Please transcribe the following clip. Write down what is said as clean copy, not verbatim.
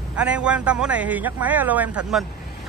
Anh em quan tâm mẫu này thì nhấc máy alo em Thịnh mình.